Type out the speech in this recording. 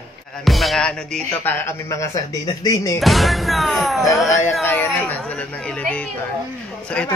Kami mga ano dito, para kami mga sardinas din eh. Pero kaya-kaya naman sa loob ng elevator. So ito.